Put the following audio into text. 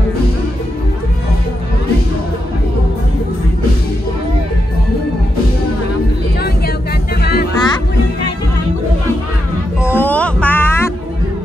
ช่องเดียวกันแต่ว่า ฮะ ผู้หนึ่งถ่ายข้างหลัง ผู้หนึ่งถ่ายข้างหน้า โอ้ ปาด